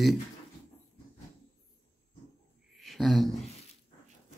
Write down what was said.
Shiny.